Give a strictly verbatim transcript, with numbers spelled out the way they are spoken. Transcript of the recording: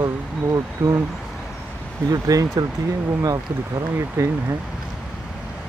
वो ट्यून ये जो ट्रेन चलती है वो मैं आपको दिखा रहा हूँ। ये ट्रेन है।